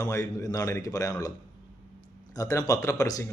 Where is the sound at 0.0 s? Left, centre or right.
Left.